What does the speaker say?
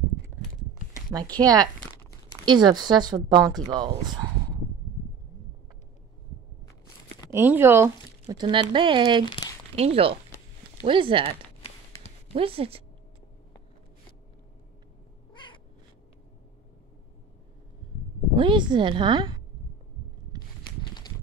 My cat is obsessed with Bouncy Balls. Angel, what's in that bag? Angel, what is that? What is it? What is that, huh?